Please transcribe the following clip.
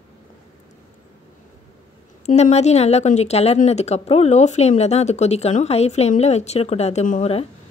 இந்த மாதிரி நல்லா கொஞ்சம் கிளறினதுக்கப்புறம் லோ ஃப்ளேமில் தான் அது கொதிக்கணும். ஹை ஃப்ளேமில் வச்சிடக்கூடாது மோரை.